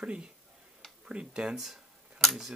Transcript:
Pretty dense. Kind of resist.